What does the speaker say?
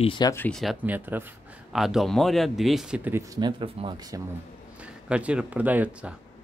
50-60 метров, а до моря 230 метров максимум. Квартира продается.